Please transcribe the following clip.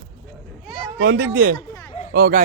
কোন দিক দিয়ে? ও গাই।